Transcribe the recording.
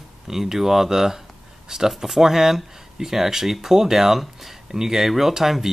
and you do all the stuff beforehand, you can actually pull down and you get a real-time view.